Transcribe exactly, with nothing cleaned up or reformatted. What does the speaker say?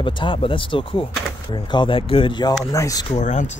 A top, but that's still cool. We're gonna call that good, y'all. Nice score. On to